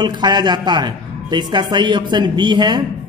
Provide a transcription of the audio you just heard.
खाया जाता है? तो इसका सही ऑप्शन बी है।